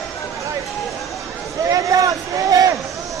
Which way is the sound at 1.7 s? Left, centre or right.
Right.